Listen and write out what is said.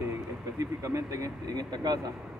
Específicamente en esta casa.